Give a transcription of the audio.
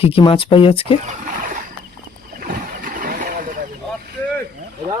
কি কি মাছ পাই আজকে।